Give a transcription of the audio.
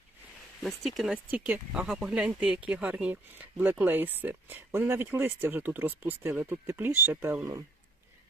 Настільки, настільки, ага, погляньте, які гарні блеклейси. Вони навіть листя вже тут розпустили, тут тепліше, певно.